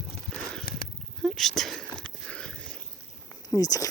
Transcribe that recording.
Бачите? Дивіться, які.